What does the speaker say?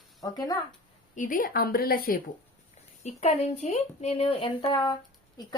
ఓకేనా? ఇది umbrella shape. ఇక్కడ నుంచి నేను ఎంత ఇక్కడ